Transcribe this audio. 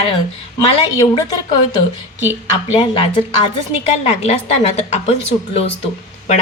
कारण मला एवढं तर कळतं की आपल्याला जर आजच निकाल लागला असताना तर आपण सुटलो असतो, पण.